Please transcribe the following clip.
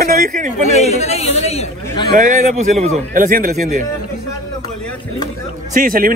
No dije ni pone. Ya la puse, la puso. Es la siguiente, la siguiente. Sí, se elimina.